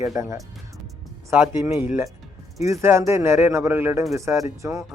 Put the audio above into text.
கேட்டாங்க. சாத்தியமே இல்லை. இது சார்ந்து நிறைய நபர்களிடம் விசாரித்தோம்.